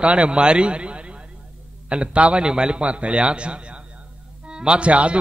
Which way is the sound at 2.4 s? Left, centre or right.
Right.